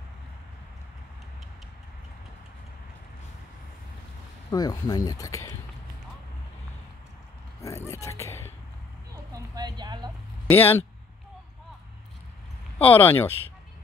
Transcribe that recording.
Na jó, menjetek. Menjetek. Jó tompa egy állat. Milyen? Tompa. Aranyos.